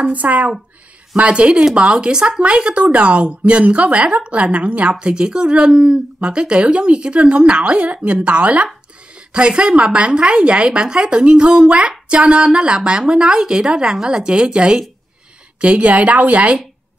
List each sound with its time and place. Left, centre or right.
0.1 s speech: right